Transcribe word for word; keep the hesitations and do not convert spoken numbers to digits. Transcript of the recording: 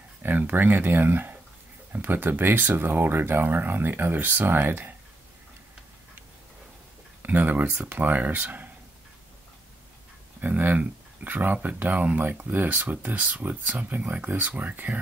And bring it in and put the base of the holder dowser on the other side. In other words, the pliers. And then drop it down like this. With this, with something like this work here.